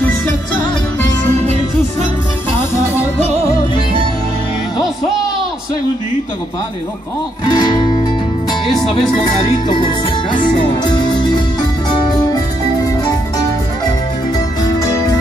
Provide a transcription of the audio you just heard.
Dos, dos, segundito, compadre, dos, dos. Esta vez con arito, por si acaso.